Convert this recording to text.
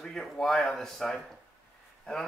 We get y on this side. And on